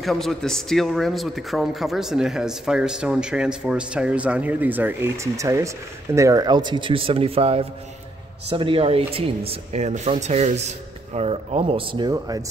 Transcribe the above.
Comes with the steel rims with the chrome covers, and it has Firestone Transforce tires on here. These are AT tires, and they are LT275 70R18s, and the front tires are almost new. I'd